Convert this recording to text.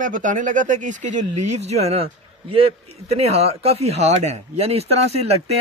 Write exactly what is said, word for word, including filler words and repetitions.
मैं बताने लगा था कि इसके जो लीव्स जो है ना, ये इतने हार्ड, काफ़ी हार्ड हैं, यानी इस तरह से लगते हैं।